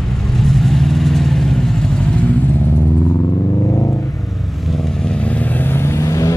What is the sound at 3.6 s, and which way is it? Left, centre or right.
Vehicle, left.